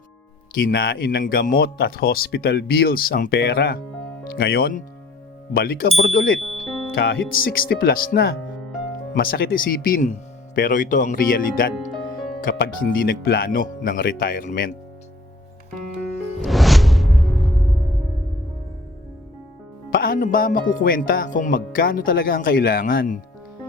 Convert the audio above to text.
Kinain ng gamot at hospital bills ang pera. Ngayon, balik abroad ulit kahit 60 plus na. Masakit isipin, pero ito ang realidad kapag hindi nagplano ng retirement. Paano ba makukwenta kung magkano talaga ang kailangan?